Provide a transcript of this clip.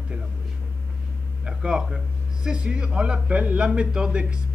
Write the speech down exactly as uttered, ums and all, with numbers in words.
Élaboré. D'accord? Ceci, on l'appelle la méthode.